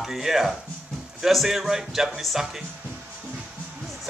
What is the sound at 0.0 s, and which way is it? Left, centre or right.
Speech, centre.